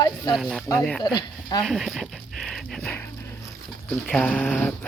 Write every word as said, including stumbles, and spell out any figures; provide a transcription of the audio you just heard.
น่ารักนะเนี่ย ขอบคุณครับ